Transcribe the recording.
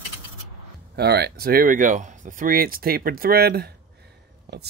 All right, so here we go. The 3/8 tapered thread. Let's